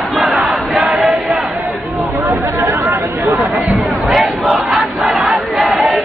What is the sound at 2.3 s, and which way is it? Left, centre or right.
Chatter, right.